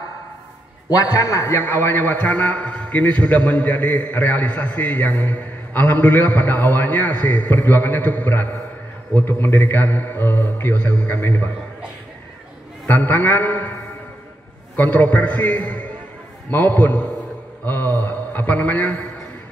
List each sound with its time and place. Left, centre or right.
0.8 s a man's voice: left
12.9 s a man's voice: left
14.8 s a man's voice: left